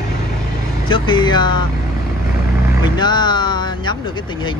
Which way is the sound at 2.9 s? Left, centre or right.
Centre.